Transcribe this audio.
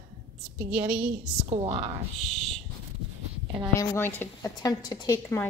Spaghetti squash. And I am going to attempt to take my